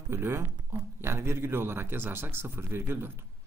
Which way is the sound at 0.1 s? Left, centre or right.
Right.